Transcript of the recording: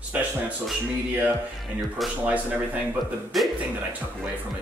Especially on social media and your personalized and everything. But the big thing that I took away from it